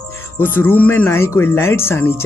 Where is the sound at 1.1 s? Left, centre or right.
Left.